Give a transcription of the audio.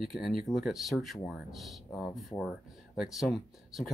You can look at search warrants for like some.